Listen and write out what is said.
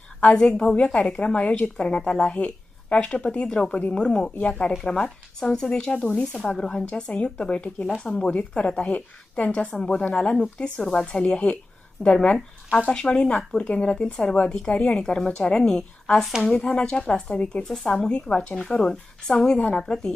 आज एक भव्य कार्यक्रम आयोजित करण्यात आला आहे. राष्ट्रपती द्रौपदी मुर्मू या कार्यक्रमात संसदेच्या दोन्ही सभागृहांच्या संयुक्त बैठकीला संबोधित करत आहे. त्यांच्या संबोधनाला नुकतीच सुरुवात झाली आहे. दरम्यान, आकाशवाणी नागपूर केंद्रातील सर्व अधिकारी आणि कर्मचाऱ्यांनी आज संविधानाच्या प्रास्ताविकेचं सामूहिक वाचन करून संविधानाप्रती.